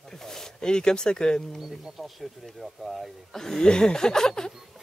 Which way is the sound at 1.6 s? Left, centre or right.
Centre.